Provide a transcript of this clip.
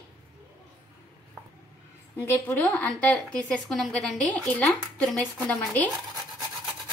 ఇంకా ఇప్పుడు అంతా తీసేసుకున్నాం కదండి, ఇలా తురిమేసుకుందామండి.